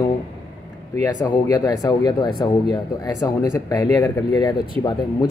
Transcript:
तो ये ऐसा हो गया तो ऐसा हो गया तो ऐसा हो गया, तो ऐसा होने से पहले अगर कर लिया जाए तो अच्छी बात है। मुझे।